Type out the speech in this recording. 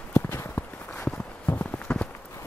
(no speech)